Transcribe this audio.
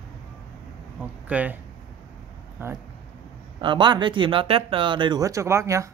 Ok. Đấy. Bát ở đây thì em đã test đầy đủ hết cho các bác nhé.